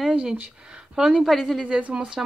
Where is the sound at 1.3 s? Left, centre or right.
Centre.